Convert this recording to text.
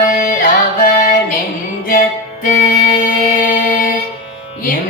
அவர் நெஞ்சத்து.